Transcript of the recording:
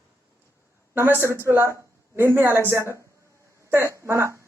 నమస్తే మిత్రుల, నేను మీ అలెగ్జాండర్. అయితే మన